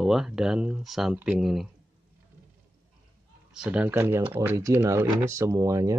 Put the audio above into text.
Bawah dan samping ini. Sedangkan yang original ini semuanya.